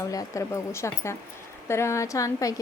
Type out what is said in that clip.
तर बघू शकता. तर छानपैकी.